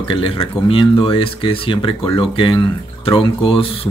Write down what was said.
Lo que les recomiendo es que siempre coloquen troncos.